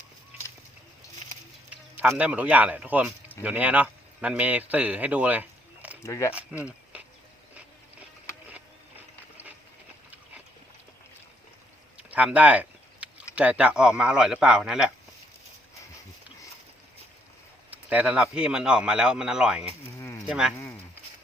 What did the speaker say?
ทำได้หมดทุกอย่างแหละทุกคน เดี๋ยวนี้เนาะ มันมีสื่อให้ดูเลย เยอะแยะ ทำได้ แต่จะออกมาอร่อยหรือเปล่านั่นแหละ แต่สำหรับพี่มันออกมาแล้วมันอร่อยไง ใช่ไหม